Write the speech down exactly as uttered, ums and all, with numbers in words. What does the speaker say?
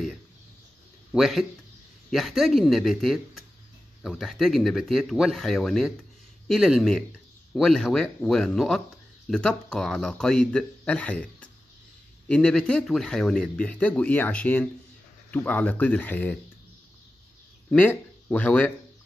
واحد، يحتاج النباتات أو تحتاج النباتات والحيوانات إلى الماء والهواء والنقط لتبقى على قيد الحياة. النباتات والحيوانات بيحتاجوا إيه عشان تبقى على قيد الحياة؟ ماء وهواء.